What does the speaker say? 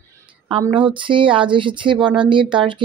আমরা হচ্ছি আজ এসেছি বনানীর।